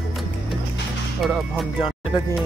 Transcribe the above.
और अब हम जाने लगे।